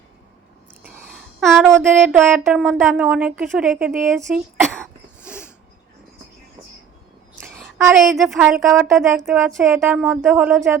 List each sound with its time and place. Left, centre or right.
1.4 s a sound: centre
2.0 s speech: centre
7.8 s a woman's voice: centre
8.1 s speech: centre